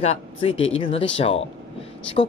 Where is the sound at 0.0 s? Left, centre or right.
Left.